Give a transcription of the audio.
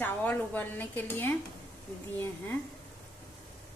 चावल उबलने के लिए दिए हैं।